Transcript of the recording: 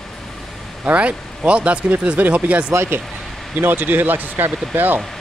All right, well, that's gonna be it for this video. Hope you guys like it. You know what to do. Hit like, subscribe, hit the bell.